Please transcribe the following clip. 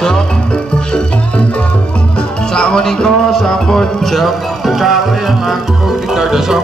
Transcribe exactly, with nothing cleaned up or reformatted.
Sakmenika sampun jam kalih langkung tiga dasa.